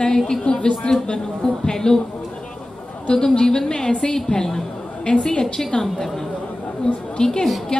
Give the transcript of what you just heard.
है कि खूब विस्तृत बनो, खूब फैलो, तो तुम जीवन में ऐसे ही फैलना, ऐसे ही अच्छे काम करना, ठीक है? क्या?